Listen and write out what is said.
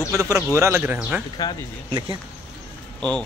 में तो पूरा गोरा लग रहे हो, हैं? दिखा दीजिए। देखिए। ओ।